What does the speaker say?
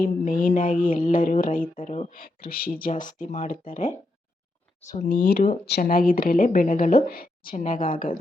ಮೇಯ್ನಾಗಿ ಎಲ್ಲರೂ ರೈತರು ಕೃಷಿ ಜಾಸ್ತಿ ಮಾಡ್ತಾರೆ. ಸೊ ನೀರು ಚೆನ್ನಾಗಿದ್ರೇ ಬೆಳೆಗಳು ಚೆನ್ನಾಗಾಗೋದು.